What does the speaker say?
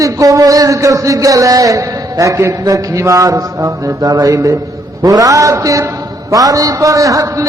কবরের কাছে গেলে এক একটা খিমার সামনে দাঁড়াইলে, ফোরাতের পারে পারে হাঁটলে।